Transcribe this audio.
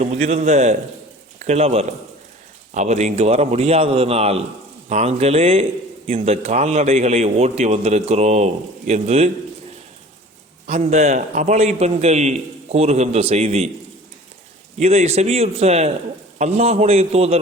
முதிர்ந்த கிழவர், அவர் இங்கு வர முடியாததனால் நாங்களே இந்த கால்நடைகளை ஓட்டி வந்திருக்கிறோம் என்று அந்த அபலை பெண்கள் கூறுகின்ற செய்தி. இதை செவியுற்ற அல்லாஹுடைய தூதர்.